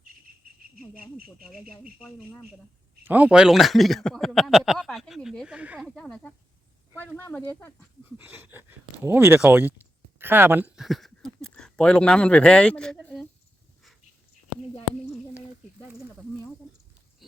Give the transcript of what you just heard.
ให้ยายให้ปวดเอายายให้ปล่อยลงน้ำกันนะ เอ้าปล่อยลงน้ำอีก ปล่อยลงน้ำเดี๋ยวพ่อป่าแข้งดินเดี๋ยวฉันปล่อยให้เจ้านะฉันปล่อยลงน้ำมาเดี๋ยวฉัน โอ้มีแต่เขาฆ่ามัน ปล่อยลงน้ำมันไปแพ้อีก มาเดี๋ยวฉันเออ ยายไม่เห็นฉันไม่ได้ติดได้ไปฉันเอาไปให้แมวฉัน